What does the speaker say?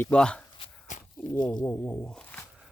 อีกบ่ โว้โว้โว้โว้